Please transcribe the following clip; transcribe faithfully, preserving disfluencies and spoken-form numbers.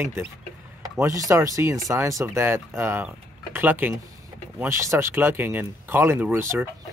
Once you start seeing signs of that uh, clucking, once she starts clucking and calling the rooster,